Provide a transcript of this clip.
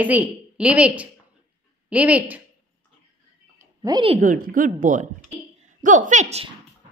Leave it. Leave it. Very good. Good boy. Go fetch.